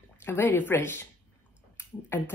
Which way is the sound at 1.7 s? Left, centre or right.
Centre.